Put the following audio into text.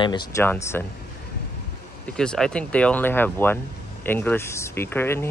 Name is Johnson. Because I think they only have one English speaker in